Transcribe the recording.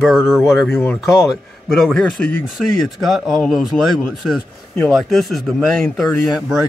Inverter, whatever you want to call it. But over here, so you can see it's got all those labeled. It says, you know, like this is the main 30 amp breaker.